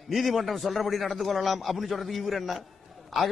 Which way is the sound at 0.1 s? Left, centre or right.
Centre.